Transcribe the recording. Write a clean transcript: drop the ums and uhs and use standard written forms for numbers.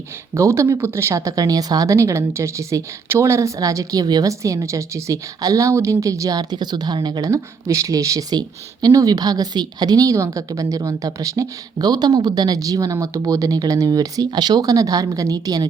ಗೌತಮಿಪುತ್ರ ಶಾತಕರ್ಣಿಯ ಸಾಧನೆಗಳನ್ನು ಚರ್ಚಿಸಿ. ಚೋಳರ ರಾಜಕೀಯ ವ್ಯವಸ್ಥೆಯನ್ನು ಚರ್ಚಿಸಿ. ಅಲ್ಲಾವುದ್ದೀನ್ ಖಿಲ್ಜಿಯ ಆರ್ಥಿಕ ಸುಧಾರಣೆಗಳನ್ನು ವಿಶ್ಲೇಷಿಸಿ. ಇನ್ನು ವಿಭಾಗ ಸಿ 15 ಅಂಕಕ್ಕೆ ಬಂದಿರುವಂಥ ಪ್ರಶ್ನೆ, ಗೌತಮ ಬುದ್ಧನ ಜೀವನ ಮತ್ತು ಬೋಧನೆಗಳನ್ನು ವಿವರಿಸಿ. ಅಶೋಕನ ಧಾರ್ಮಿಕ ನೀತಿಯನ್ನು.